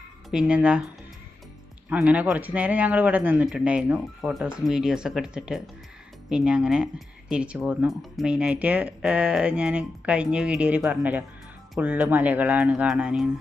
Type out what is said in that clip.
പിന്നെന്താ, അങ്ങനെ കുറച്ച് നേരം ഞങ്ങളിവിടെ നിന്നിട്ടുണ്ടായിരുന്നു, ഫോട്ടോസും വീഡിയോസൊക്കെ എടുത്തിട്ട്. പിന്നെ അങ്ങനെ തിരിച്ചു പോന്നു. മെയിനായിട്ട് ഞാൻ കഴിഞ്ഞ വീഡിയോയിൽ പറഞ്ഞല്ലോ, ഫുള്ള് മലകളാണ് കാണാൻ.